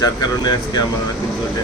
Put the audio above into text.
যার কারণে আজকে আমরা কিন্তু।